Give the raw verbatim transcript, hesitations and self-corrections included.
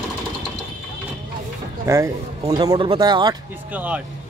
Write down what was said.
है। कौन सा मॉडल बताया? आठ। इसका आठ।